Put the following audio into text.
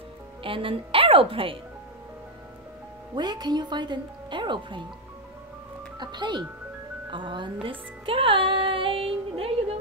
And an aeroplane. Where can you find an aeroplane? A plane on the sky. There you go.